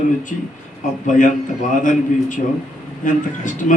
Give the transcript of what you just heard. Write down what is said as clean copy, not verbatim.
వచ్చి అబ్బాయి ఎంత బాధ అనిపించావు, ఎంత కష్టం.